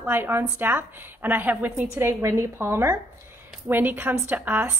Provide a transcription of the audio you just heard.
Light on Staff, and I have with me today Wendy Palmer. Wendy comes to us.